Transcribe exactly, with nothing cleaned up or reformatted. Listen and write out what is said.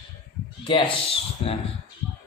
Guess. Nah.